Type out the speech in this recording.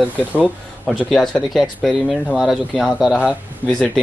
के थ्रू। और जो कि आज का देखिए एक्सपेरिमेंट हमारा जो कि यहाँ का रहा विजिटिंग।